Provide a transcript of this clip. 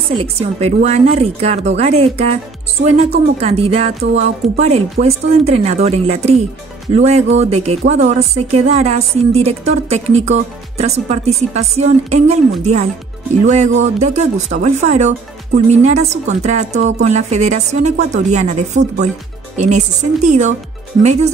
Selección peruana Ricardo Gareca suena como candidato a ocupar el puesto de entrenador en la Tri, luego de que Ecuador se quedara sin director técnico tras su participación en el Mundial y luego de que Gustavo Alfaro culminara su contrato con la Federación Ecuatoriana de Fútbol. En ese sentido, medios